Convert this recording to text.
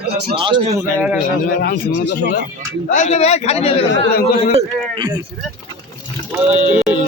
800 টাকা।